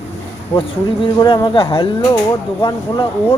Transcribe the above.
ও ছুরি বের করে আমাকে হারলো, ও দোকান খোলা, ওর।